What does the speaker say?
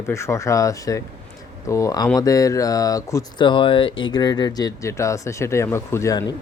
শশা আসে। তো আমাদের খুঁজতে হয় এ গ্রেডের যেটা আছে সেটাই আমরা খুঁজে আনি।